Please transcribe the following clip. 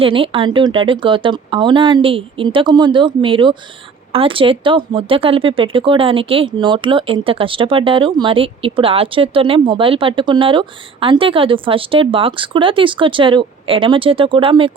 అని అంటూ ఉంటాడు గౌతమ్. అవునా అండి, ఇంతకుముందు మీరు ఆ చేత్తో ముద్ద కలిపి పెట్టుకోవడానికి నోట్లో ఎంత కష్టపడ్డారు, మరి ఇప్పుడు ఆ చేత్తోనే మొబైల్ పట్టుకున్నారు. అంతేకాదు first aid box కూడా తీసుకొచ్చారు. ఎడమ చేత్తో కూడా మీకు.